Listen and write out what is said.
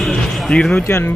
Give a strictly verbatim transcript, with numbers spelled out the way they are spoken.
ഇരുന്നൂറ്റി അൻപത്.